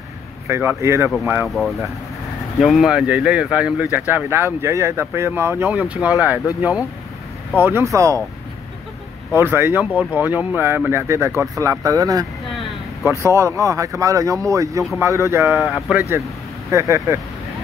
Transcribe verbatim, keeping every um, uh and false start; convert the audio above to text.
ស្រីរត់អៀនណាពុកម៉ែបងប្អូនណាខ្ញុំនិយាយលេងដោយសារខ្ញុំលឺចាស់ចាស់ពីដើមនិយាយហើយតែពេលមកខ្ញុំខ្ញុំឆ្ងល់ដែរដូចខ្ញុំបងខ្ញុំសបងស្រីខ្ញុំបងប្រុសខ្ញុំម្នាក់ទៀតដែលគាត់ស្លាប់ទៅណា ចា គាត់សទាំងអស់ហើយខ្មៅដល់ខ្ញុំមួយខ្ញុំខ្មៅដូចអាព្រិចចឹង។